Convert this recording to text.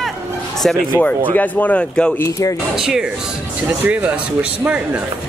74. Do you guys want to go eat here? Cheers to the three of us who were smart enough.